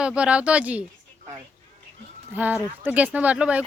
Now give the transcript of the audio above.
ભરાવતો હજી. સારું, તો ગેસનો બાટલો બાઈક.